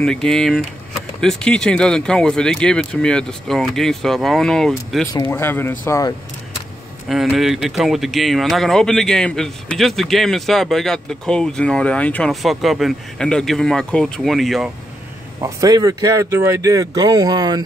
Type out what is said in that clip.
The game. This keychain doesn't come with it. They gave it to me at the GameStop. I don't know if this one will have it inside. And it come with the game. I'm not gonna open the game. It's just the game inside, but I got the codes and all that. I ain't trying to fuck up and end up giving my code to one of y'all. My favorite character right there, Gohan.